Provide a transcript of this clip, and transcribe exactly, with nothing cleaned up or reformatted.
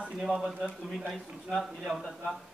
सिनेमाबद्दल तुम्ही काही सूचना दिल्या होत्या का?